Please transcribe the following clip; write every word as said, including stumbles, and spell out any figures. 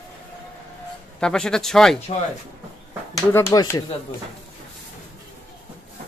তারপর সেটা ছয়। ছয়। দু দাঁত বয়সের। দু দাঁত বয়সে।